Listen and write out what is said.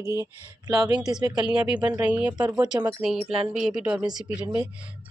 लगी है। फ्लावरिंग तो इसमें कलियां भी बन रही हैं पर वो चमक नहीं है प्लांट में, ये भी डोरमेंसी पीरियड में।